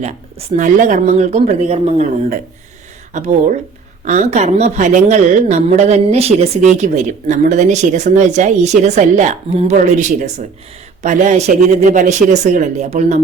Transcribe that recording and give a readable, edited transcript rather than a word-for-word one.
നല്ല കർമ്മങ്ങൾക്കും പ്രതികർമ്മങ്ങളുണ്ട്. അപ്പോൾ ആ കർമ്മഫലങ്ങൾ നമ്മുടെ തന്നെ ശിരസിലേക്ക് വരും. നമ്മുടെ തന്നെ ശിരസെന്ന് വെച്ചാൽ ഈ ശിരസല്ല, മുമ്പുള്ളൊരു ശിരസ്. പല ശരീരത്തിന് പല ശിരസുകളല്ലേ. അപ്പോൾ